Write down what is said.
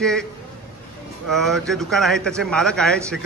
जे दुकान आहे त्याचे मालक आहेत शेखर.